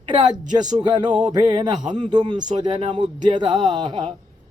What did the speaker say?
രാജ്യസുഖലോഭേന ഹന്തും സ്വജനമുദ്യതാഃ.